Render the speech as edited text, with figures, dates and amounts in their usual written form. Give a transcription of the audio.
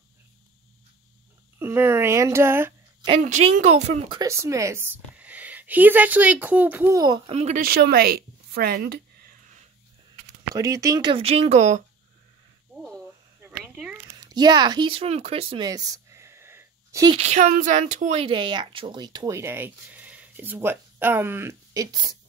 Miranda, and Jingle from Christmas. He's actually a cool pool. I'm going to show my friend. What do you think of Jingle? Ooh, the reindeer? Yeah, he's from Christmas. He comes on Toy Day, actually. Toy Day is what, it's